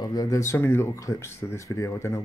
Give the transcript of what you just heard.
There's so many little clips to this video, I don't know.